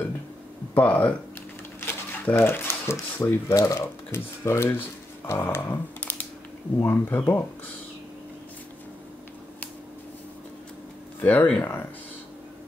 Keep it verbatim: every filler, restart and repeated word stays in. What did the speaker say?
But that's, let's sleeve that up because those are one per box. Very nice.